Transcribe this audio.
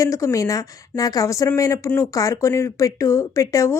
ఎందుకు మీనా, నాకు అవసరమైనప్పుడు నువ్వు కారు కొని పెట్టావు.